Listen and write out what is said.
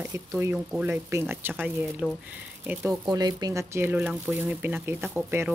Ito yung kulay pink at saka yellow. Ito kulay pink at yellow lang po yung ipinakita ko, pero